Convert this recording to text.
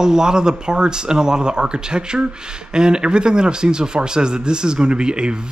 A lot of the parts and a lot of the architecture and everything that I've seen so far says that this is going to be a